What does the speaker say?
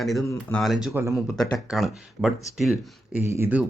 ഇത് 4-5 കൊല്ലം മുമ്പത്തെ ടെക്കാണ്. But still ഇത്.